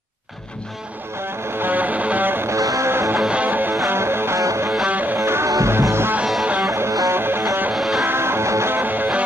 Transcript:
(no speech)